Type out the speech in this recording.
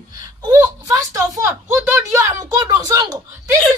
Who, first of all, who told you I'm called Onsongo? This